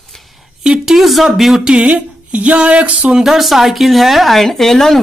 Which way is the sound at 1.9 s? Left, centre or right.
Right.